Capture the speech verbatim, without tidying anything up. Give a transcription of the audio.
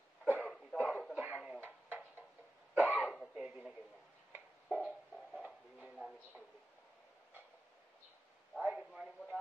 Dito kasi ito ng ano yung sa Chevy na ganyan. Binili namin sa tubig. Ay, good morning po.